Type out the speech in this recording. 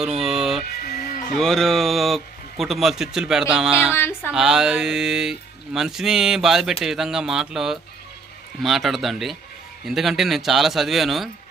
ఎవరు కుటుంబాలు చిచ్చులు పెడతామా, ఆ మనిషిని బాధ పెట్టే విధంగా మాటలు మాట్లాడద్దండి. ఎందుకంటే నేను చాలా చదివాను.